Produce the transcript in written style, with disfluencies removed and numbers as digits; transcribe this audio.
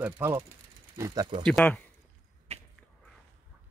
Je palo i tako je.